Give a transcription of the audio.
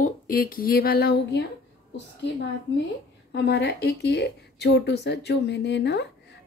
एक ये वाला हो गया। उसके बाद में हमारा एक ये छोटू सा जो मैंने ना